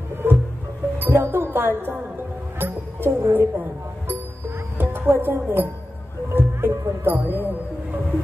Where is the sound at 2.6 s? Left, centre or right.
Right.